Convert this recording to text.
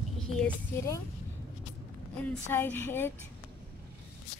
He is sitting inside it.